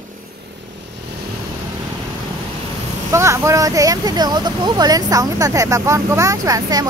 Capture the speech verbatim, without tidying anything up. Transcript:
Vâng ạ, vừa rồi thì em trên đường ô tô cũ vừa lên sóng cho toàn thể bà con cô bác cho bạn xem.